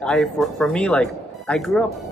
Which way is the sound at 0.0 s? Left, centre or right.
Centre.